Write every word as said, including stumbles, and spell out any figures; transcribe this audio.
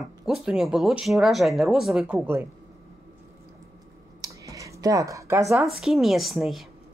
Куст у нее был очень урожайный, розовый, круглый. Так, казанский местный.